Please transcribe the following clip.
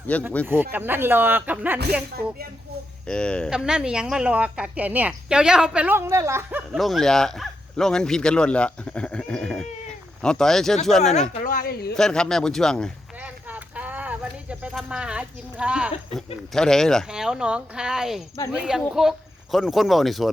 เวียงคุก กำนันรอกำนันเวียงคุก เออ กำนันนี่ยังมารอกะแกเนี่ยเจ้าอย่าเอาไปลงได้อล่ะ ลงแล้วลงกันผิดกันล้นแล้วเอาต่อยเชิญชวนนั่นนี่ ก็รออีหลี แฟนคลับแม่บุญช่วง แฟนคลับค่ะ วันนี้จะไปทำมาหากินค่ะ แถวไหนล่ะ แถวหนองคาย บ้านเวียงคุก คนเว้านี่โสด